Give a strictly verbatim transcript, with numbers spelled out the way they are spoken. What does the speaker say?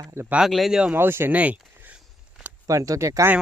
એટલે ભાગ લઈ દેવામાં આવશે નહીં. પણ તો કે કાંઈ.